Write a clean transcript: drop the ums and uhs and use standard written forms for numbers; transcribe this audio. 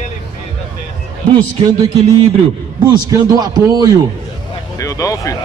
Buscando equilíbrio, buscando apoio. Tem o Dolph?